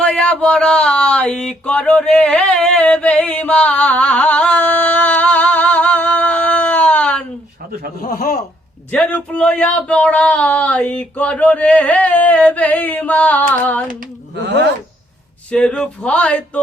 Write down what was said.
লইয়া বড়াই করো রে বেঈমান। সাধু সাধু। যেরূপ লইয়া বড়াই করো রে বেঈমান, সেরূপ হয়তো।